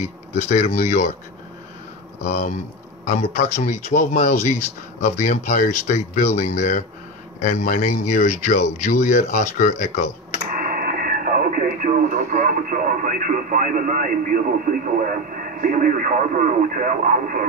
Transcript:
The state of New York. I'm approximately 12 miles east of the Empire State Building there, and my name here is Joe, Juliet Oscar Echo. Okay, Joe, no problem at all. Thanks for the 5 and 9. Beautiful signal there. Name here is Harper Hotel Alpha.